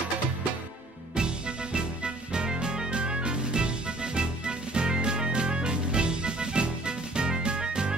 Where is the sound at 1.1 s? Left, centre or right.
Right.